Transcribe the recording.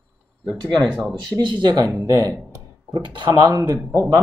12개나 있어가지고 12시제가 있는데 그렇게 다 많은데